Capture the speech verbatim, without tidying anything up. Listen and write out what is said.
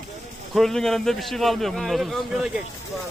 Köylünün elinde bir şey kalmıyor bunların. Kamyona geçtik.